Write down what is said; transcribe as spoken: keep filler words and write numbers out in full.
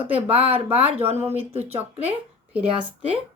বারবার জন্ম মৃত্যুর চক্রে ফিরে আসতে।